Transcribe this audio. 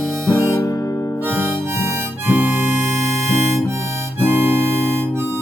(no speech)